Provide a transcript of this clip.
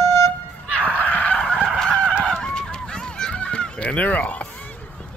And they're off.